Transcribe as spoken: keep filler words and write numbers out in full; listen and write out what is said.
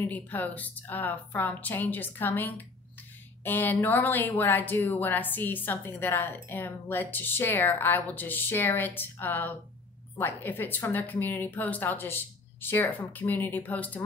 Post uh, from Change is Coming. And normally what I do when I see something that I am led to share, I will just share it. Uh, like if it's from their community post, I'll just share it from community post to